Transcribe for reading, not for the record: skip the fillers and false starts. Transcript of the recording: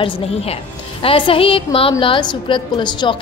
नहीं है। ऐसा ही एक मामला सुकृत पुलिस चौकी।